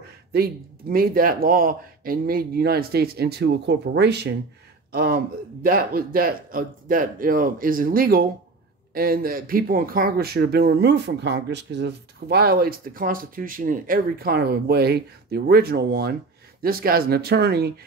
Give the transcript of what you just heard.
They made that law and made the United States into a corporation. That is illegal, and people in Congress should have been removed from Congress because it violates the Constitution in every kind of way, the original one. This guy's an attorney.